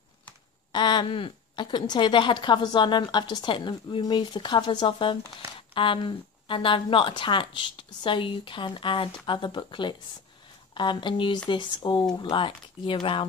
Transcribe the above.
I couldn't tell you, they had covers on them. I've just taken removed the covers of them, and I've not attached, so you can add other booklets and use this all like year round.